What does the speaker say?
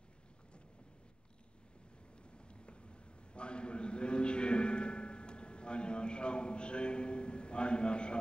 Panie Prezydencie, Panie Marszałku Sejmu, Panie Marszałku.